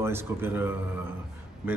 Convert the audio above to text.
इसको फिर।